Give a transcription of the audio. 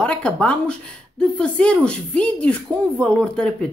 Agora acabamos de fazer os vídeos com valor terapêutico.